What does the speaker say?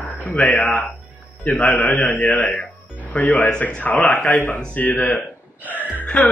未啊？原來係兩樣嘢嚟嘅。佢以為係食炒辣雞粉絲啫。